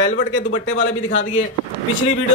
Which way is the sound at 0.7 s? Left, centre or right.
Left.